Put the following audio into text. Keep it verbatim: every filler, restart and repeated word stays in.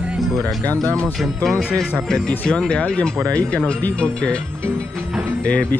Por acá andamos entonces a petición de alguien por ahí que nos dijo que eh,